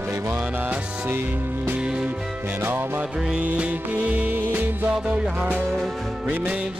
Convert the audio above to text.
Only one I see in all my dreams, although your heart remains.